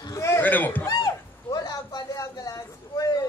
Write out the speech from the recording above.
Read them up.